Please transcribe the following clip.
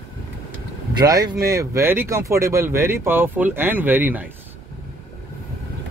Drive में very comfortable, very powerful and very nice.